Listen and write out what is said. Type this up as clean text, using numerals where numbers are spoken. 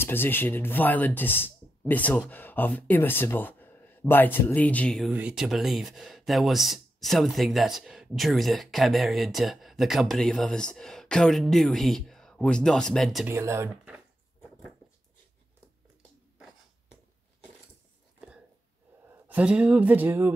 Disposition and violent dismissal of immiscible might lead you to believe there was something that drew the Cimmerian to the company of others. Conan knew he was not meant to be alone. The doom, the doom.